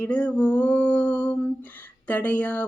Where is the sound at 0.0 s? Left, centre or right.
Centre.